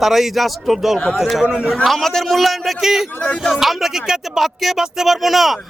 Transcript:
তারা এই রাষ্ট্র দল করতে চায়। আমাদের মূল্যায়নটা কি? আমরা কি খেতে ভাত খেয়ে বাঁচতে পারবো না?